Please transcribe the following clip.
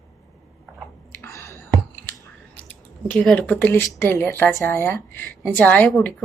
എനിക്ക് കടുപ്പത്തിൽ ഇഷ്ടമില്ല കേട്ടോ ചായ. ഞാൻ ചായ കുടിക്കും.